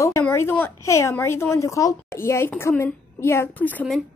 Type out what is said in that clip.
Are you the one? Hey, are you the one who called? Yeah, you can come in. Yeah, please come in.